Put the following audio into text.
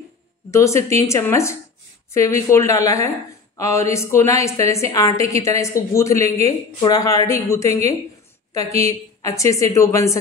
2 से 3 चम्मच फेविकोल डाला है और इसको ना इस तरह से आटे की तरह इसको गूँथ लेंगे, थोड़ा हार्ड ही गूँथेंगे ताकि अच्छे से डो बन सके।